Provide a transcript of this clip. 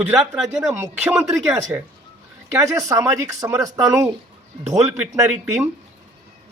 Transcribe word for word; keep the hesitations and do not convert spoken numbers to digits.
ગુજરાત રાજ્યના મુખ્યમંત્રી ક્યાં છે? ક્યાં છે સામાજિક સમરસતાનું ઢોલ પીટનારી ટીમ?